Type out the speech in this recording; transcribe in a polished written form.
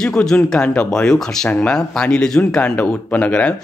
हिजोको जुन काण्ड भयो खरसाङमा, पानीले जुन काण्ड उत्पन्न गरायो।